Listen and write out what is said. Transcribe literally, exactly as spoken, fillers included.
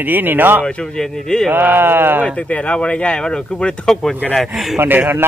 ดีนี่เนาะ ชุ่มเย็นดีๆอย่างว่าโอ้ยตั้งแต่เราบ่ได้ย้ายมาโดยคือบ่ได้ตกฝนก็ได้ คนเด็ดคน